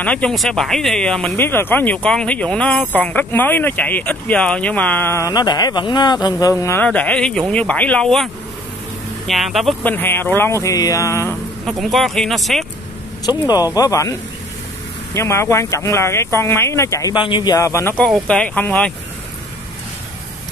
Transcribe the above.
Nói chung xe bãi thì mình biết là có nhiều con, thí dụ nó còn rất mới, nó chạy ít giờ nhưng mà nó để vẫn thường thường nó để, thí dụ như bãi lâu á, nhà người ta vứt bên hè đồ lâu thì nó cũng có khi nó xét súng đồ vớ vẩn. Nhưng mà quan trọng là cái con máy nó chạy bao nhiêu giờ và nó có ok không thôi.